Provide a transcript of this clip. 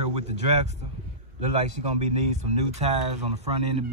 With the dragster. Look like she gonna be needing some new tires on the front end.